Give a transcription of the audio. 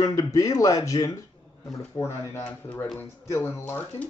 Soon to be legend, number to 499 for the Red Wings, Dylan Larkin.